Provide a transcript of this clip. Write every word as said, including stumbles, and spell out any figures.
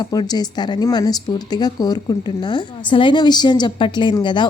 Support చేస్తారని మనస్ఫూర్తిగా కోరుకుంటున్నా. అసలైన విషయం చెప్పట్లేను కదా.